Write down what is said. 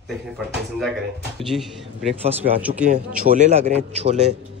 देखने पड़ते हैं, समझा करें। जी ब्रेकफास्ट पे आ चुके हैं, छोले लग रहे हैं, छोले।